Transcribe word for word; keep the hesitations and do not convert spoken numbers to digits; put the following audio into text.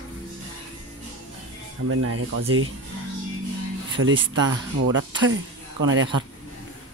Ở bên này thì có gì? Felista, ồ đắt thế, con này đẹp thật.